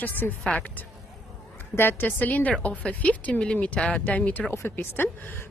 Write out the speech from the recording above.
Interesting fact that a cylinder of a 50 millimeter diameter of a piston